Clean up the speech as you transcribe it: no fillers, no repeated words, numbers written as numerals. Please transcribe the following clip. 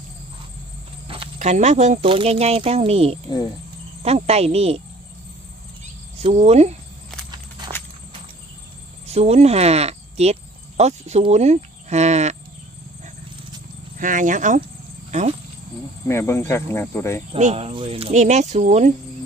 ขันมาเพิ่งตัวใหญ่ๆทั้งนี้ เออ ทั้งใต้นี่ 0 057โอ้05 5หยังเอา แม่เบิ่งคักแม่ตัวใด นี่ นี่แม่ศูนย์